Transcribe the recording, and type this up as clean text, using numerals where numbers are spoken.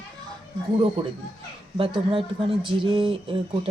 গুঁড়ো করে দিই, বা তোমরা একটুখানি জিরে গোটা।